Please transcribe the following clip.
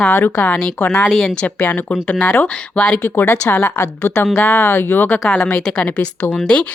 Car కానీ కొనాలి అని చెప్పి అనుకుంటున్నారో వారికి కూడా చాలా అద్భుతంగా యోగ కాలం అయితే కనిపిస్తూ ఉంది.